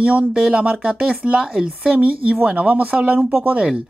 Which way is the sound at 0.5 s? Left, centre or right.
Right.